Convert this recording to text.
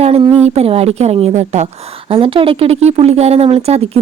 ഇന്ന് ഈ പരിപാടിക്ക് ഇറങ്ങിയത് കേട്ടോ. എന്നിട്ട് ഇടയ്ക്കിടയ്ക്ക് ഈ പുള്ളിക്കാരൻ നമ്മൾ ചതിക്കും.